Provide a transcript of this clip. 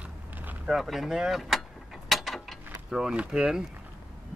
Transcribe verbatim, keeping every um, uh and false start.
Drop it in there. Throw in your pin.